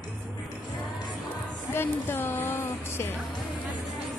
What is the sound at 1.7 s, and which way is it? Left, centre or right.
Speech, left.